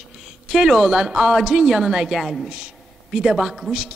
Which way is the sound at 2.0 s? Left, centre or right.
Centre.